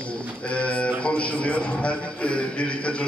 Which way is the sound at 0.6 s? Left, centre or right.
Left.